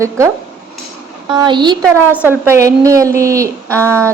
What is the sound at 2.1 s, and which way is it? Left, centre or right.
A woman's voice, centre.